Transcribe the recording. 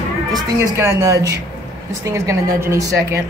This thing is going to nudge. This thing is going to nudge any second.